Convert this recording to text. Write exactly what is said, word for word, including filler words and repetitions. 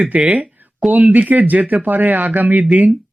কোন দিকে যেতে পারে আগামী দিন?